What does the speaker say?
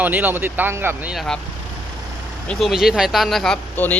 วันนี้เรามาติดตั้งกับนี่นะครับ มิตซูบิชิไททันนะครับ ตัวนี้